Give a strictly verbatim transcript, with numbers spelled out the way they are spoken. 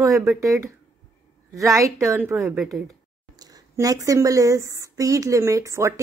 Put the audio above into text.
Prohibited, right turn prohibited. Next symbol is speed limit forty.